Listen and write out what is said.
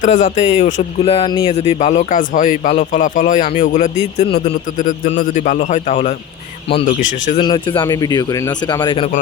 যাতে এই ওষুধগুলো নিয়ে যদি ভালো কাজ হয়, ভালো ফলাফল হয়, আমি ওগুলো দিই নতুন নতুনদের জন্য যদি ভালো হয় তাহলে মন্দ কিসের। সেজন্য হচ্ছে যে আমি ভিডিও করি না, সেটা আমার এখানে কোনো।